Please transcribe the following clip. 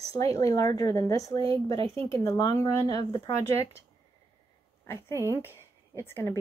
Slightly larger than this leg, but I think in the long run of the project, I think it's going to be